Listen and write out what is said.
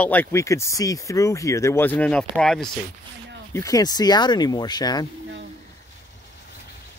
Like we could see through here. There wasn't enough privacy. I know. You can't see out anymore, Shan. No.